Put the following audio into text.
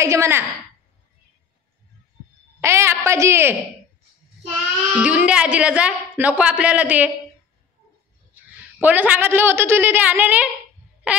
पाहिजे म्हणा. ए आप्पाजी, देऊन द्या आजीला, जा. नको आपल्याला ते. कोण सांगितलं होतं तुला ते आणाने?